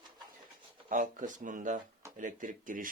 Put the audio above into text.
Alt kısmında elektrik giriş.